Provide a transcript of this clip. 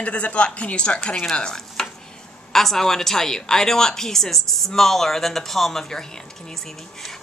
End of the Ziploc, can you start cutting another one? That's what I wanted to tell you. I don't want pieces smaller than the palm of your hand. Can you see me?